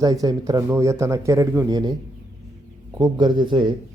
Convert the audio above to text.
जायचं आहे मित्रांनो. येताना कॅरेट घेऊन येणे खूप गरजेचं आहे.